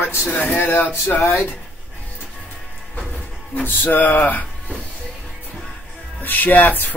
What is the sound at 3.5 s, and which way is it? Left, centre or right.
Speech, left.